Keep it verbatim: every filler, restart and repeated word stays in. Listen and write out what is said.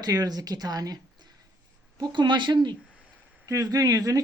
Atıyoruz iki tane. Bu kumaşın düzgün yüzünü.